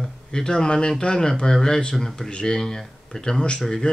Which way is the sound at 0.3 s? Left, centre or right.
Centre.